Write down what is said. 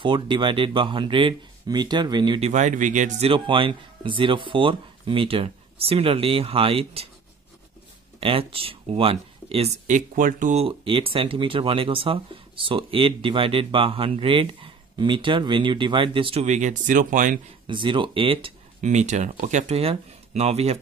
4 divided by 100 meter. When you divide, we get 0.04 meter. Similarly, height h1 is equal to 8 centimeter भनेको छ। So 8 divided by 100 meter. When you divide this two, we get 0.08 meter. Okay, up to here. Now we have